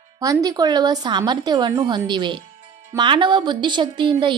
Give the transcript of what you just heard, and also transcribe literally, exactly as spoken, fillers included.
ಹೊಂದಿಕೊಳ್ಳುವ ಸಾಮರ್ಥ್ಯವನ್ನು ಹೊಂದಿವೆ. ಮಾನವ ಬುದ್ಧಿಶಕ್ತಿಯಿಂದ.